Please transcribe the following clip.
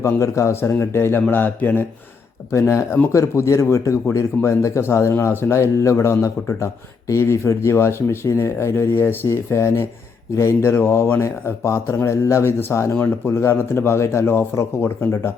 പങ്കെടുക്കാൻ അവസരം കിട്ടിയ അതിൽ നമ്മൾ ഹാപ്പിയാണ്. പിന്നെ നമുക്കൊരു പുതിയൊരു വീട്ടിൽ കൂടിയിരിക്കുമ്പോൾ എന്തൊക്കെ സാധനങ്ങൾ ആവശ്യമുണ്ട്, എല്ലാം ഇവിടെ വന്നാൽ കിട്ടും. TV, fridge, washing machine, അതിലൊരു AC, fan, grinder, oven, പാത്രങ്ങൾ, എല്ലാവിധ സാധനങ്ങളുണ്ട്. ഇപ്പോൾ ഉദ്ഘാടനത്തിന്റെ ഭാഗമായിട്ട് നല്ല ഓഫറൊക്കെ കൊടുക്കുന്നുണ്ട് കേട്ടോ.